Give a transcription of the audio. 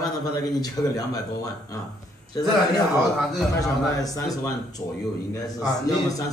万的话，他给你交个200多万啊。这个你好谈，这个他想卖30万左右，应该是要么三。